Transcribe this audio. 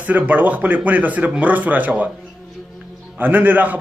صرف بړوه خپلې کونې ته صرف مرچ وراچوه. نن دې دا.